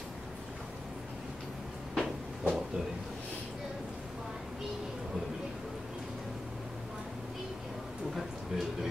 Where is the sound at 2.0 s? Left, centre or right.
Centre.